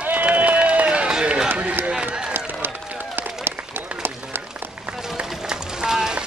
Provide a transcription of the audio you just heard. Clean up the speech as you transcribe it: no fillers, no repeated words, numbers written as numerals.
Pretty good.